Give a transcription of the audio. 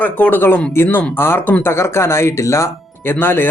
റെക്കോർഡുകളും ഇന്നും ആർക്കും തകർക്കാനായിട്ടില്ല. എന്നാൽ.